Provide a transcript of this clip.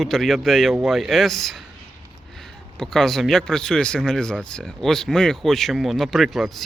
Yadea YS. Показуємо, як працює сигналізація. Ось ми хочемо, наприклад,